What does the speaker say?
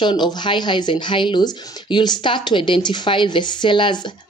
Of high highs and high lows, you'll start to identify the sellers.